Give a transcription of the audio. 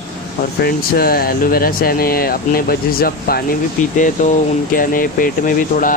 और friends aloe vera से यानी अपने बजीज जब पानी भी पीते हैं तो उनके यानी पेट में भी थोड़ा।